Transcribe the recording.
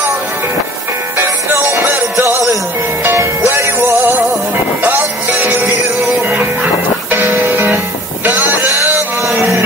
It's no matter, darling, where you are, I'll think of you. Night and